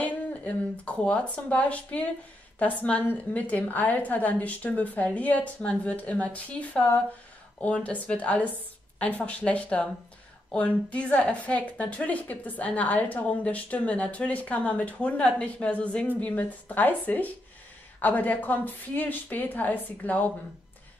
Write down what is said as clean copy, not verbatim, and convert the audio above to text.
Im Chor zum Beispiel, dass man mit dem Alter dann die Stimme verliert, man wird immer tiefer und es wird alles einfach schlechter. Und dieser Effekt, natürlich gibt es eine Alterung der Stimme, natürlich kann man mit 100 nicht mehr so singen wie mit 30, aber der kommt viel später, als Sie glauben.